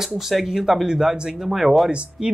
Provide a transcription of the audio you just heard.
Consegue rentabilidades ainda maiores e